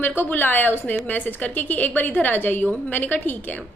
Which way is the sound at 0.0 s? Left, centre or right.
Left.